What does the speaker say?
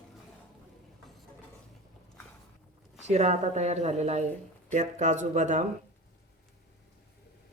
शिरा आता तयार झालेला आहे. त्यात काजू, बदाम.